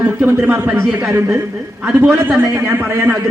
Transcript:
മുഖ്യമന്ത്രിമാർ പരിചയക്കാരുണ്ട്. അതുപോലെ തന്നെ ഞാൻ പറയാൻ